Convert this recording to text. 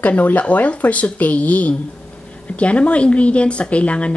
Canola oil for sauteing. At yan ang mga ingredients na kailangan.